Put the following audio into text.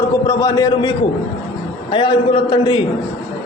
వరకు ప్రభా నేను మీకు అయా ఇదిగో తండ్రి.